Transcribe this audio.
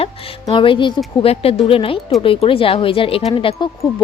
মামার বাড়ি যেহেতু খুব একটা দূরে নয়, টোটোয় করে যাওয়া হয়ে যায়। এখানে দেখো খুব